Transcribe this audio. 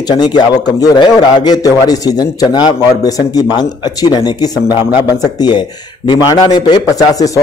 चने की आवक कमजोर है और आगे त्योहारी सीजन चना और बेसन की मांग अच्छी रहने की संभावना बन सकती है। डिमांड आने पे 50 से 100।